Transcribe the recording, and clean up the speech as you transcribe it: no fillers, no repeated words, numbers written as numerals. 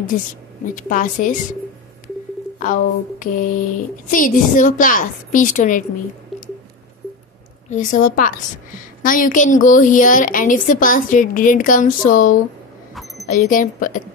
This much passes. Okay, see, this is our pass. Please donate me. This is our pass. Now you can go here, and if the pass didn't come, so you can.